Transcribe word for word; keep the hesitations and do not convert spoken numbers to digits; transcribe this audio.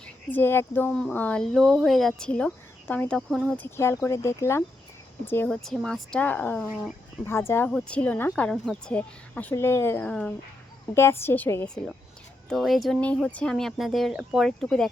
যে একদম লো হয়ে যাচ্ছিল। তো আমি তখন হচ্ছে খেয়াল করে দেখলাম যে হচ্ছে মাছটা ভাজা হচ্ছিল না, কারণ হচ্ছে আসলে গ্যাস শেষ হয়ে গেছিলো। তো এই জন্যেই হচ্ছে আমি আপনাদের পরেরটুকু।